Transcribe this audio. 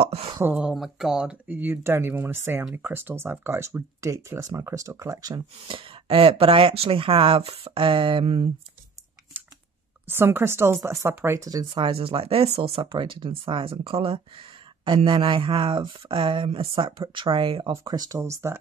Oh my God, you don't even want to see how many crystals I've got. It's ridiculous, my crystal collection. But I actually have some crystals that are separated in sizes like this, or separated in size and colour. And then I have a separate tray of crystals that